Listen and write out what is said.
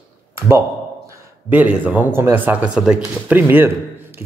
Bom, beleza, vamos começar com essa daqui. Primeiro, o que